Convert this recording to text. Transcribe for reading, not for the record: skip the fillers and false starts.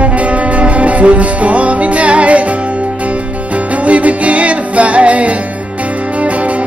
It was a stormy night, and we began to fight.